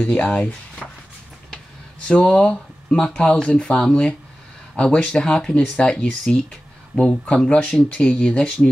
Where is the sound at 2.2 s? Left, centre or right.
Centre.